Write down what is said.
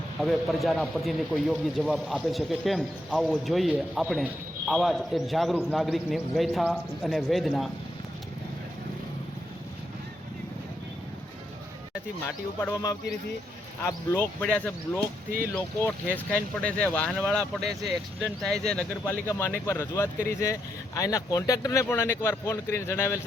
હવે પ્રજાના પ્રતિનિધિ કોઈ યોગ્ય જવાબ આપે છે કે કેમ, આવો જોઈએ આપણે આવા જ એક જાગૃત નાગરિકની વ્યથા અને વેદના. માટી ઉપાડવામાં આવતી નથી. આ બ્લોક પડ્યા છે, બ્લોકથી લોકો ઠેસ ખાઈને પડે છે, વાહનવાળા પડે છે, એક્સિડન્ટ થાય છે. નગરપાલિકામાં અનેકવાર રજૂઆત કરી છે. આ એના કોન્ટ્રાક્ટરને પણ અનેકવાર ફોન કરીને જણાવેલ છે.